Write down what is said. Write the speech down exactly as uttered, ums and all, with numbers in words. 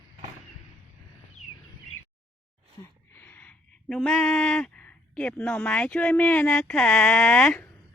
หนูมาเก็บหน่อไม้ช่วยแม่นะคะ